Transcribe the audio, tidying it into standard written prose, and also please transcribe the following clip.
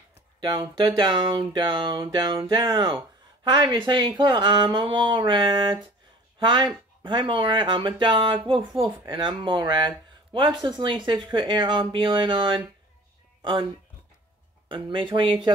Down, down, down, down, down, down. Hi, you're saying clue. I'm a mole rat. Hi, mole rat. I'm a dog. Woof, woof, and I'm a mole rat. What episodes of Lilo Stitch could air on Beeline on May 28th,